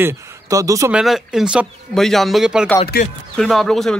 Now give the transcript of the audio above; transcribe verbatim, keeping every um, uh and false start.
तो दोस्तों मैंने इन सब भाई जानवरों के पर काट के फिर मैं आप लोगों से।